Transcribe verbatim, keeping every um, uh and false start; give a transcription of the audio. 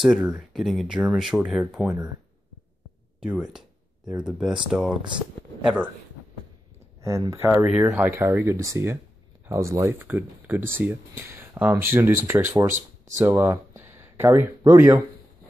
Consider getting a German Shorthaired Pointer. Do it. They're the best dogs ever. And Kyrie here. Hi, Kyrie. Good to see you. How's life? Good, good to see you. Um, she's gonna do some tricks for us. So, uh, Kyrie, rodeo.